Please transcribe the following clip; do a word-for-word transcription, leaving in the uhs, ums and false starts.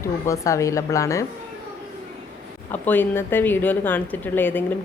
Tubers available ആണ്. അപ്പോൾ ഇന്നത്തെ വീഡിയോയിൽ കാണിച്ചിട്ടുള്ള ഏതെങ്കിലും.